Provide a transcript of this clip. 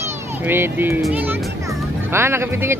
Widih. Mana kepitingnya?